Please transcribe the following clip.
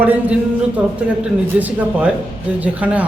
সুপারিনটেন্ডেন্টের তরফ থেকে একটা নির্দেশিকা পায় যে যেখানে।